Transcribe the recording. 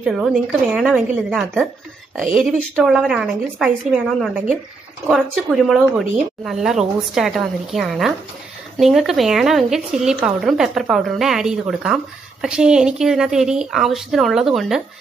നിങ്ങൾക്ക് വേണമെങ്കിൽ ഇതിനകത്ത് എരിവ് ഇഷ്ടമുള്ളവരാണെങ്കിൽ, സ്പൈസി വേണമെന്നുണ്ടെങ്കിൽ കുറച്ച് കുരുമുളക് പൊടിയും. നല്ല റോസ്റ്റായിട്ട് വന്നിരിക്കുകയാണ്. നിങ്ങൾക്ക് വേണമെങ്കിൽ ചില്ലി പൗഡറും പെപ്പർ പൗഡറും കൂടെ ആഡ് ചെയ്ത് കൊടുക്കാം. പക്ഷേ എനിക്ക് ഇതിനകത്ത് എരി ആവശ്യത്തിനുള്ളത് കൊണ്ട്.